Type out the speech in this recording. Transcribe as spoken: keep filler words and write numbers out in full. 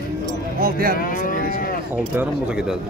Olti yarim bo'lsa berishadi. Olti yarim bo'lsa ketadi.